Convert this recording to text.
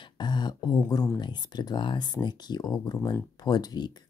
ogromna ispred vas, neki ogroman podvig.